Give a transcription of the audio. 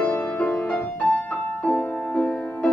(no speech)